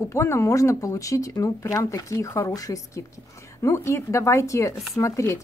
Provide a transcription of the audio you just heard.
Купона можно получить, ну, прям такие хорошие скидки. Ну и давайте смотреть.